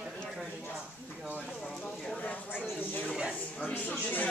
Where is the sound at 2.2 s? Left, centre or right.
Left.